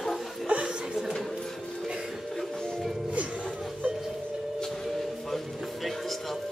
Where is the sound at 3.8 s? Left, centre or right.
Right.